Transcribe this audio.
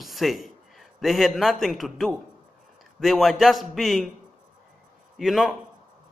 Say. They had nothing to do. They were just being, you know,